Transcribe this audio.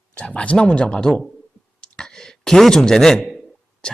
자, 마지막 문장 봐도 걔의 존재는, 자,